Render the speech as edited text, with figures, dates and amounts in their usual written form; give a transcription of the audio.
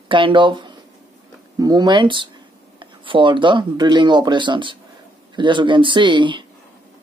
Kind of movements for the drilling operations. So just you can see.